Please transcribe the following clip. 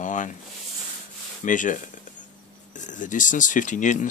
Line, measure the distance, 50 newtons.